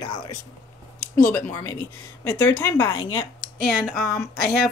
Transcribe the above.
A little bit more maybe. My third time buying it, and I have